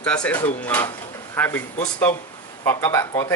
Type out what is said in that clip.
Ta sẽ dùng hai bình piston, hoặc các bạn có thể.